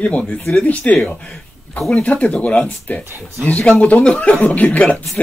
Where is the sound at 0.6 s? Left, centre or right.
Left.